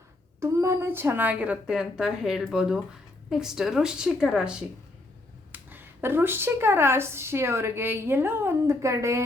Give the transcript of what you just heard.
ತುಂಬಾ ಚೆನ್ನಾಗಿರುತ್ತೆ ಅಂತ ಹೇಳ್ಬೋದು. ನೆಕ್ಸ್ಟ್ ವೃಶ್ಚಿಕ ರಾಶಿ. ವೃಶ್ಚಿಕ ರಾಶಿಯವರಿಗೆ ಎಲ್ಲೋ ಒಂದು ಕಡೆ.